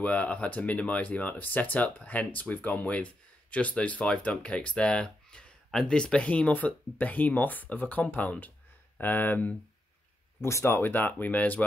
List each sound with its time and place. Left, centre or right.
0.0 s speech: centre
10.4 s speech: left